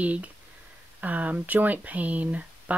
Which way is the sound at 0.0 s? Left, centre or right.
Right.